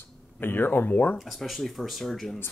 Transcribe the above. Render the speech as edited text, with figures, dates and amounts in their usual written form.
A year or more? Especially for surgeons.